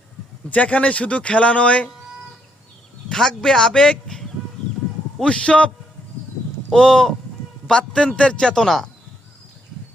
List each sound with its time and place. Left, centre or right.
0.5 s speech: centre
3.1 s a man's voice: centre